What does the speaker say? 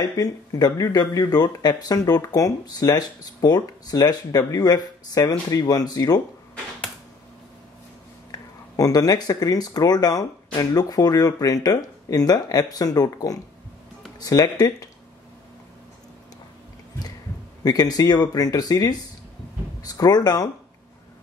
Type in www.epson.com/support/WF7310. On the next screen, scroll down and look for your printer in the epson.com. Select it. We can see our printer series. Scroll down.